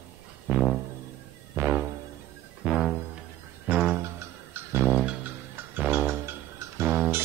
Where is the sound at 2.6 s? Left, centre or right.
Centre.